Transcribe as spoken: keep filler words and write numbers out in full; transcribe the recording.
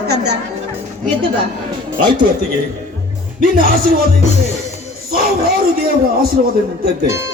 ಕಂದ, ಎದ್ದು ಬಾ. ಆಯ್ತು ಅತ್ತಿಗೆ, ನಿನ್ನ ಆಶೀರ್ವಾದ ಇದ್ದರೆ ಸಾವಿರಾರು ದೇವರ ಆಶೀರ್ವಾದ ನಿಂತಂತೆ.